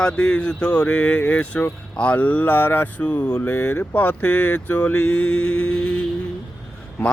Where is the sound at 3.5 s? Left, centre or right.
Left.